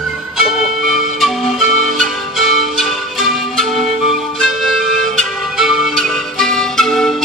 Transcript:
(no speech)